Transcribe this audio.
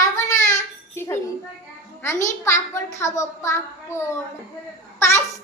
খাবো না। কি খাবি? আমি পাঁপড় খাবো, পাঁপড়।